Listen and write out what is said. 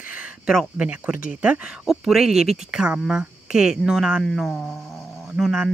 però ve ne accorgete, oppure i lieviti CAM che non hanno.